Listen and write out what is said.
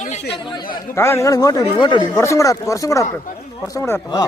കാക്കാ, നിങ്ങൾ ഇങ്ങോട്ട് വിടി, ഇങ്ങോട്ട് വിടി. കുറച്ചും കൂടെ, കുറച്ചും കൂടെ വരട്ടെ, കുറച്ചും കൂടെ വരട്ടെ.